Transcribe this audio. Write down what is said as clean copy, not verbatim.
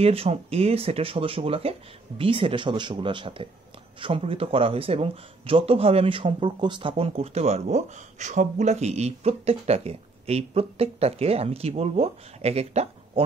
এ সেটের সদস্যগুলোকে বি সেটের সদস্যগুলোর সাথে সম্পর্কিত করা হয়েছে এবং যতভাবে আমি সম্পর্ক স্থাপন করতে পারবো সবগুলাকে, এই প্রত্যেকটাকে আমি কি বলবো, এক একটা।